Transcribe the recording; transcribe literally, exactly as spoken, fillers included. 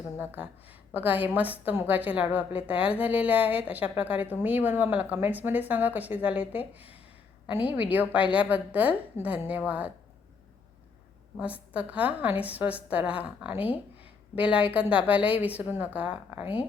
नका. बघा, हे मस्त मुगाचे लाडू आपले तयार झालेले आहेत. अशा प्रकारे तुम्हीही बनवा. मला कमेंट्समध्ये सांगा कसे झाले ते. आणि व्हिडिओ पाहिल्याबद्दल धन्यवाद. मस्त खा आणि स्वस्त राहा आणि बेल आयकन दाबायलाही विसरू नका आणि.